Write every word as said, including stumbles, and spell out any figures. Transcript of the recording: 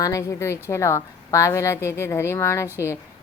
मानसी तो इच्छेलो पावेला तेथे धरी मानशी.